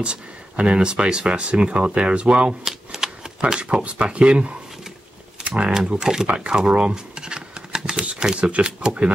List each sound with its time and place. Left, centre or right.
0.0 s speech: centre
2.6 s speech: centre
5.4 s a sound: centre
5.9 s speech: centre